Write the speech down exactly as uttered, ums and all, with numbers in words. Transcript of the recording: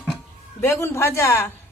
বেগুন ভাজা।